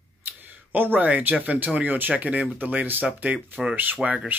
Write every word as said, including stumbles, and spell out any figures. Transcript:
All right, Jeff Antonio checking in with the latest update for Swagger.